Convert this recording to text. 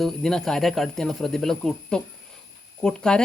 ഇതിനെ കര കടത്തിയുള്ള പ്രതിഫലം കിട്ടും. കര.